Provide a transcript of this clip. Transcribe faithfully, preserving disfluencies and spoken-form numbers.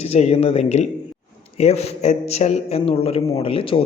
ചെയ്യുന്നതെങ്കിൽ F H L എന്നുള്ളൊരു model.